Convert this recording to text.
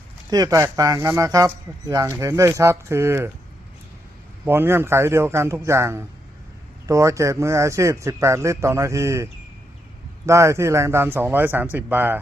ที่แตกต่างกันนะครับ อย่างเห็นได้ชัดคือ บนเงื่อนไขเดียวกันทุกอย่าง ตัวเกจมืออาชีพ 18 ลิตรต่อนาที ได้ที่แรงดัน 230 บาร์